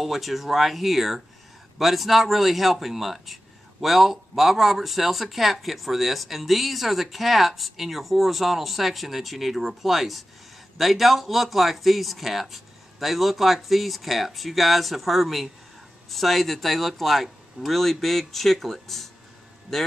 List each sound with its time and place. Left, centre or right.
0.0 s speech: centre